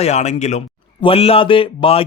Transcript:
ആണെങ്കിലും വല്ലാതെ.